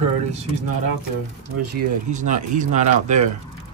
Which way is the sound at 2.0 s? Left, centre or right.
Right.